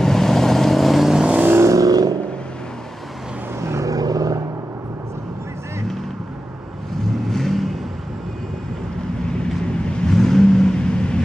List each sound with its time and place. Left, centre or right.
0.0 s vehicle: centre
1.3 s vehicle: right
1.6 s vehicle: right
3.6 s vehicle: right
7.2 s vehicle: centre
9.9 s vehicle: centre